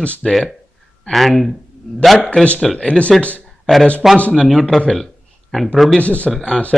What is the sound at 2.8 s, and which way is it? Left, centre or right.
Speech, left.